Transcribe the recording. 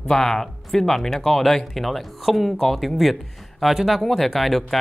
Và phiên bản mình đang có ở đây thì nó lại không có tiếng Việt. Chúng ta cũng có thể cài được.